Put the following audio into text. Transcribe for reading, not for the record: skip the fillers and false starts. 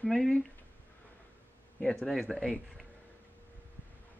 Maybe? Yeah, today's the 8th.